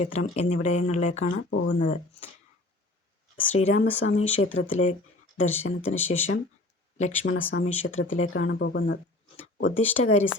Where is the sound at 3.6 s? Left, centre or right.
Left.